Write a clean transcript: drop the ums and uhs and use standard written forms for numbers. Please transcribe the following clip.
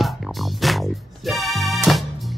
5, 6, 7.